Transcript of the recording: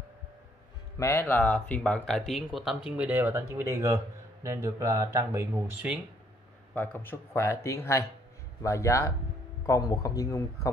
Mé là phiên bản cải tiến của 890D và 890DG nên được là trang bị nguồn xuyến và công suất khỏe, tiếng hay và giá con 1090.